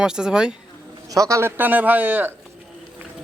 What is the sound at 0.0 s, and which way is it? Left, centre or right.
Speech, centre.